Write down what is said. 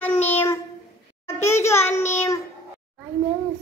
Name? What is your name? My name is.